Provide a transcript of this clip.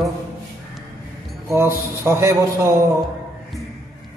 100 ବର୍ଷ।